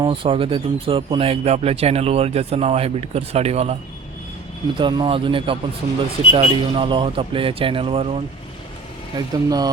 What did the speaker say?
स्वागत आहे तुमचं पुन्हा एकदा आपल्या चॅनलवर, ज्याचं नाव आहे बिडकर साडीवाला. मित्रांनो, अजून एक आपण सुंदरशी साडी घेऊन आलो आहोत आपल्या या चॅनलवरून. एकदम.